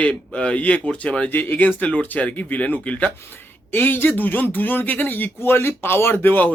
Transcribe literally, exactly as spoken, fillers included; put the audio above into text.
আহ, ইয়ে করছে, মানে যে এগেনস্টে লড়ছে আর কি, ভিলেন উকিলটা, এই যে দুজন, দুজনকে এখানে ইকুয়ালি পাওয়ার দেওয়া।